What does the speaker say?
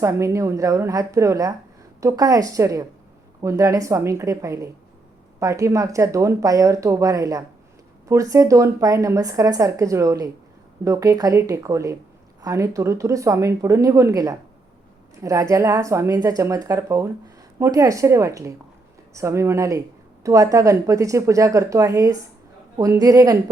स्वामींनी उंदरावरून हात फिरवला तो काय आश्चर्य! उंदराने स्वामींकडे पाहिले. पाठीमागच्या दोन पायावर तो उभा राहिला. पुढचे दोन पाय नमस्कारासारखे जुळवले, डोके खाली टेकवले आणि तुरुतुरू स्वामींपुढून निघून गेला. राजाला हा स्वामींचा चमत्कार पाहून मोठे आश्चर्य वाटले. स्वामी म्हणाले, तू आता गणपतीची पूजा करतो आहेस. उंदीर हे.